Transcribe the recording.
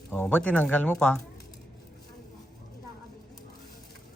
Oh, ba't tinanggal mo pa?